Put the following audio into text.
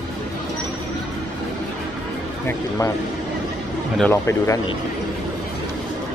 น่ากินมาก เดี๋ยวลองไปดูด้านนี้